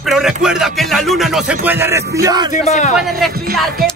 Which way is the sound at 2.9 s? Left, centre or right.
Centre.